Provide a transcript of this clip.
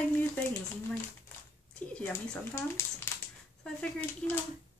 New things and like tea's yummy sometimes. So I figured, you know,